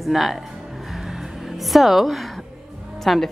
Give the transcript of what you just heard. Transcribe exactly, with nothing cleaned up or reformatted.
Not. So, time to